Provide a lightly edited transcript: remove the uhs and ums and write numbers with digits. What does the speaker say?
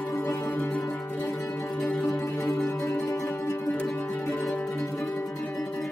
(no speech)